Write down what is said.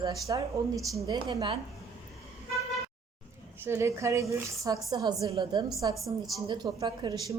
Arkadaşlar, onun için de hemen şöyle kare bir saksı hazırladım. Saksının içinde toprak karışımı.